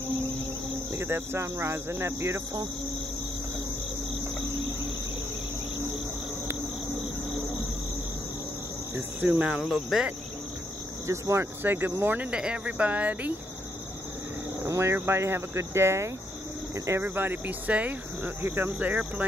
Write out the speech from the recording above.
Look at that sunrise. Isn't that beautiful? Just zoom out a little bit. Just wanted to say good morning to everybody. I want everybody to have a good day. And everybody be safe. Look, here comes the airplane.